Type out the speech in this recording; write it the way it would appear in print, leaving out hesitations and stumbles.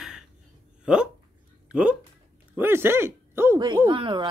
Oh, oh, where is it? Oh, oh.